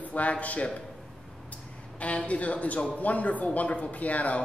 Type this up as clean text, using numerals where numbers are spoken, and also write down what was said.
Flagship. And it is a wonderful, wonderful piano.